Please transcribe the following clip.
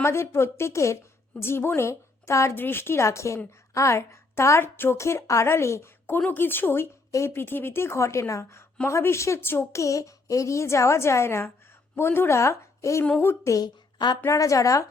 আমাদের প্রত্যেকের জীবনে তার দৃষ্টি রাখেন, আর তার চোখের আড়ালে কোনো কিছুই এই পৃথিবীতে ঘটে না। মহাবিশ্বের চোখে এড়িয়ে যাওয়া যায় না। বন্ধুরা, এই মুহূর্তে আপনারা যারা